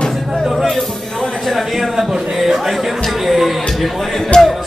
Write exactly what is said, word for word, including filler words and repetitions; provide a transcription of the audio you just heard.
No hace tanto ruido porque nos van a echar la mierda, porque hay gente que le molesta que